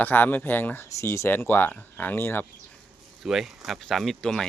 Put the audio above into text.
ราคาไม่แพงนะ400,000กว่าหางนี้ครับ สวยครับสามมิตรตัวใหม่